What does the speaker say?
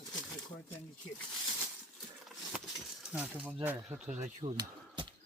Це приходить не чисто. А, то зараз, що це за чудо?